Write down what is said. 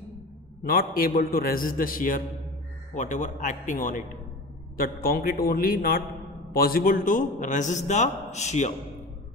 Not able to resist the shear whatever acting on it. That concrete only not possible to resist the shear.